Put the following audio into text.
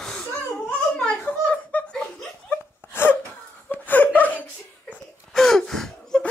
Zo, oh mijn god. Nee, ik...